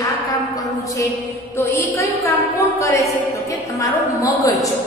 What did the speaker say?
આ કામ કરવું છે. તો એ કયું કામ કોણ કરે છે? તો કે તમારો મગજ.